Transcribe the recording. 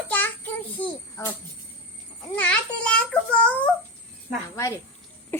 കൃഷി. ഓക്കെ. നാട്ടിലേക്ക് പോവും. വരും.